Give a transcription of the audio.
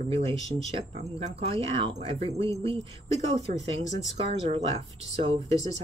Relationship. I'm going to call you out. We go through things and scars are left. So if this is